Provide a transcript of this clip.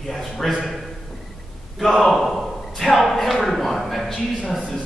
He has risen. Go, tell everyone that Jesus is